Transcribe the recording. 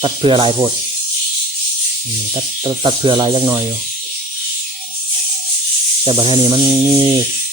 ตัดเผื่อหลายโพด ตัดเผื่อหลายจักหน่อยอยู่ แต่บัดนี้มันมี